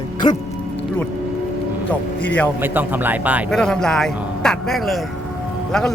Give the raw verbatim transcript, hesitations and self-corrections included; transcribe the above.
ครึบหลุด จบทีเดียว ไม่ต้องทำลายป้ายด้วย ไม่ต้องทำลาย อ๋อ ตัดแม่งเลย แล้วก็